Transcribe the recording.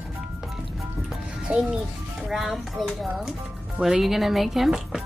So you need brown Play-Doh. What are you going to make him?